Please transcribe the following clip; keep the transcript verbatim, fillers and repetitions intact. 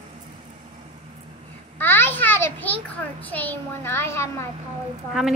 I had a pink heart chain when I had my Polly Pocket. How many?